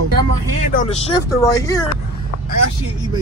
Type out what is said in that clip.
Got my hand on the shifter right here. That shit even.